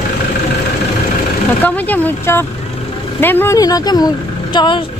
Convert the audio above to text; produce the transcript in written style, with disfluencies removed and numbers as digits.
Mà con mới cho một cho mẹ luôn thì nó cho một cho.